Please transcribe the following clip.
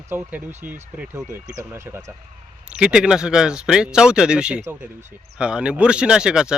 चौथ्या दिवशी स्प्रे ठेवतोय कीटकनाशकाचा. कीटकनाशकाचा स्प्रे चौथ्या दिवशी. चौथ्या दिवशी. हा, आणि बुरशीनाशकाचा?